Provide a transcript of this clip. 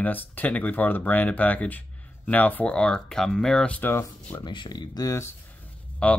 That's technically part of the branded package. Now for our Chimera stuff, let me show you this.